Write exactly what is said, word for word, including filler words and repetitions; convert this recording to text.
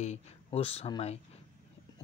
उस समय।